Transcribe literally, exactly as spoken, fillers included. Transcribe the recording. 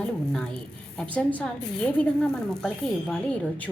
ఉన్నాయి. Epsom salt ఏ విధంగా మన మొక్కలకి ఇవ్వాలి ఈరోజు.